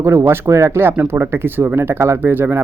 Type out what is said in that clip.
করে ওয়াশ করে রাখলে আপনার প্রোডাক্টটা কিছু হবে না, এটা কালার পেয়ে যাবেন।